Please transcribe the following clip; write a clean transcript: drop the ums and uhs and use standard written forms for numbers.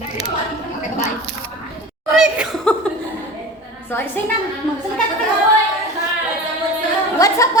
Okay, bye-bye. Ay ko. So, say na, magsalita na kayo. What's up?